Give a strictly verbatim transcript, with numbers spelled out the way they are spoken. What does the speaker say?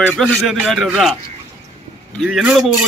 பேசுறது வந்து மேட்ரு தான். இது என்னோட.